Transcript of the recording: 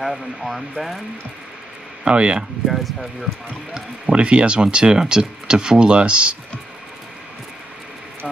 Have an armband? Oh yeah. You guys have your armband? What if he has one too, to fool us?